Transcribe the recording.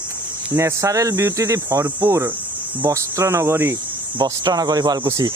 Natural beauty দি ভৰপূৰ বস্ত্ৰ নগৰী। বস্ত্ৰ নগৰী শুৱালকুছি।